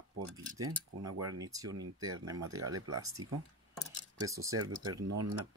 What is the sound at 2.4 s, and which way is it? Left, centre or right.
Speech, right.